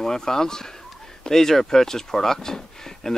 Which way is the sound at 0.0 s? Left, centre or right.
Centre.